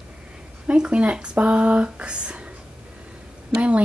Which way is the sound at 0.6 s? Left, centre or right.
Right.